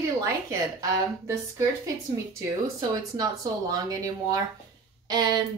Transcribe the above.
Really like it. The skirt fits me too, so it's not so long anymore. And